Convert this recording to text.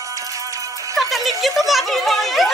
कते नीक गीत बाजी।